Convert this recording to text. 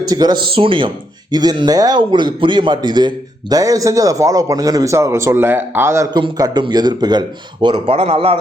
வச்சுக்கிற சூனியம். இது என்ன உங்களுக்கு புரிய மாட்டேங்குது? தயவு செஞ்சு அதை ஃபாலோ பண்ணுங்கன்னு விஷால் அவர்கள் சொல்ல அதற்கும் கடும் எதிர்ப்புகள். ஒரு படம் நல்லா